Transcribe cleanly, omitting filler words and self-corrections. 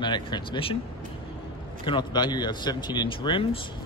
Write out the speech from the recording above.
Automatic transmission. Coming off the bat here, you have 17-inch rims.